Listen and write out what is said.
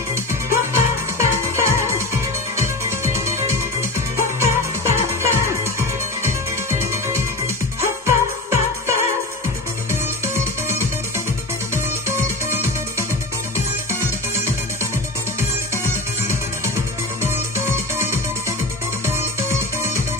(no speech)